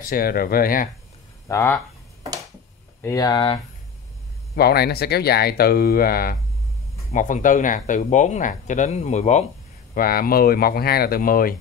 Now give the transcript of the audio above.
CRV ha. Đó. Thì bộ này nó sẽ kéo dài từ 1/4 nè, từ 4 nè cho đến 14 và 10, 1/2 là từ 10.